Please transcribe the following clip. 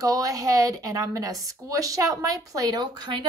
Go ahead and I'm gonna squish out my Play-Doh kind